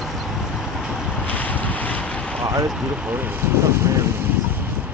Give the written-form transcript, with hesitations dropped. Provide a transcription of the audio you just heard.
Wow, that is beautiful, isn't it? Look how green everything is.